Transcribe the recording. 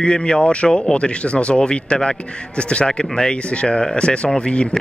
Im Jahr schon, oder ist das noch so weit weg, dass ihr sagt, nein, es ist eine Saison wie im